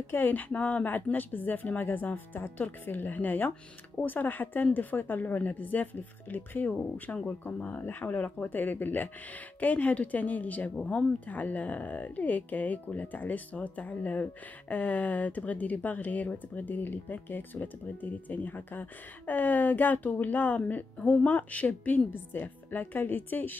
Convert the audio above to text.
كاين حنا ما عندناش بزاف les magasins تاع الترك في هنايا، وصراحة des fois يطلعوا لنا بزاف les prix، وش نقول لكم، لا حول ولا قوة الا بالله. كاين هادو تاني اللي جابوهم تاع les cakes ولا تاع les sauces تاع تبغي ديري بغرير ولا تبغي ديري les pancakes ولا تبغي ديري تاني هكا كاطو ولا، هما شابين بزاف، la qualité.